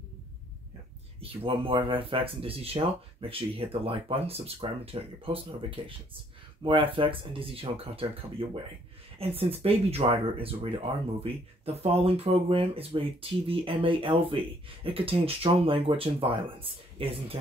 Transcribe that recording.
Yeah. If you want more of FX and Disney Channel, make sure you hit the like button, subscribe, and turn on your post notifications. More FX and Disney Channel content coming your way. And since Baby Driver is a rated R movie, the following program is rated TV-MALV. It contains strong language and violence. It is intended